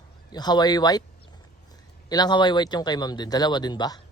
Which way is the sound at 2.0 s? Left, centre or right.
Centre.